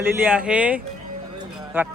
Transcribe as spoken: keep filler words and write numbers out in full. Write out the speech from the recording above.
आलेली आहे.